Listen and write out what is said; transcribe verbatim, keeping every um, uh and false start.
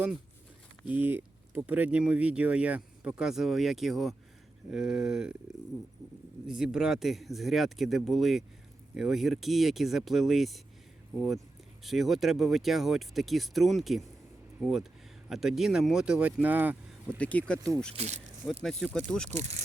І в попередньому відео я показував, як його е, зібрати з грядки, де були огірки, які заплелись. От. Що його треба витягувати в такі струнки, от, а тоді намотувати на от такі катушки. От на цю катушку.